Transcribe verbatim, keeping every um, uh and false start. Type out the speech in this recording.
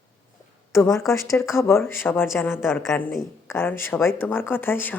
তোমার কষ্টের খবর সবার জানার দরকার নেই, কারণ সবাই তোমার কথায়।